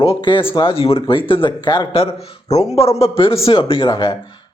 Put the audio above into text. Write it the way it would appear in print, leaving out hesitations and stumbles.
லோகேஷ் கனகராஜ் இவருக்கு வைத்திருந்த கேரக்டர் ரொம்ப ரொம்ப பெருசு அப்படிங்கிறாங்க.